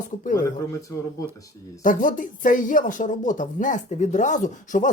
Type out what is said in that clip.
Купили У мене його. Крім цього робота ще є. Так от це і є ваша робота, внести відразу, що у вас.